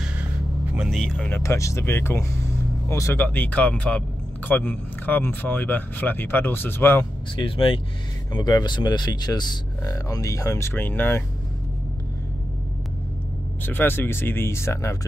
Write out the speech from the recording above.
from when the owner purchased the vehicle. Also got the carbon fiber flappy paddles as well, excuse me, and we'll go over some of the features on the home screen now. So firstly, we can see the sat nav.